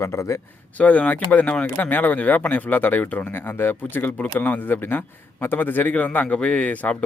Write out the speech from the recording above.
பண்ணுறது. ஸோ அது வைக்கும்போது என்ன பண்ண கேட்டால் மேலே கொஞ்சம் வேப்பெண்ணெய் ஃபுல்லாக தடவி விட்டுருவனுங்க. அந்த பூச்சிகள் புழுக்கள்லாம் வந்தது அப்படின்னா மற்ற மற்ற செடிகள் வந்து அங்கே போய் சாப்பிட்டு.